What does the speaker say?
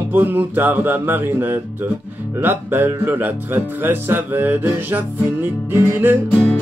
Pot de moutarde à Marinette, la belle, la traîtresse avait déjà fini de dîner.